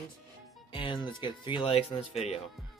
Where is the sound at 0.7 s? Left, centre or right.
Left.